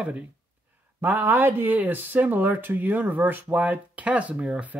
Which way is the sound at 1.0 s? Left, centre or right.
Right.